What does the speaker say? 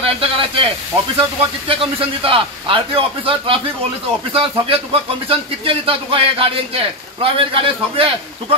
रेंटकाराचे officer तुका कितके commission दिता? RTO officer, traffic officer सगळे तुका कमिशन कितके दिता तुका? हे गाडयेंचे प्रायव्हेट गाडये सगळे तुका.